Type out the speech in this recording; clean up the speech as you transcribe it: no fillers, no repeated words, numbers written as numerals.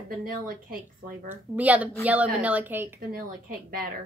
Vanilla cake flavor. Yeah, the yellow vanilla cake. Vanilla cake batter.